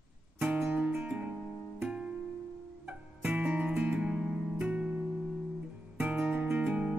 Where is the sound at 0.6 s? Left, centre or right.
Centre.